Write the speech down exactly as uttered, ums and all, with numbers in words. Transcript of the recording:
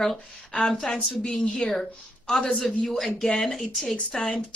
Um, thanks for being here. Others of you, again, it takes time.